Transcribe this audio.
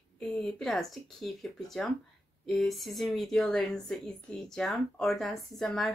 Birazcık keyif yapacağım. Sizin videolarınızı izleyeceğim. Oradan size merhaba.